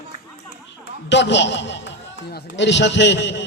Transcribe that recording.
Dot ball. এর সাথে।